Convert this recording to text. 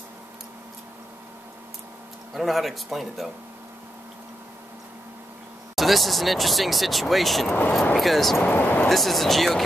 I don't know how to explain it though. So this is an interesting situation because this is a GOK.